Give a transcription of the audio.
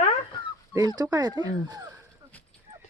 내일 또 가야 돼? 응.